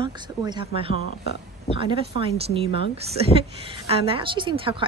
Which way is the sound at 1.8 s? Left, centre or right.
Centre.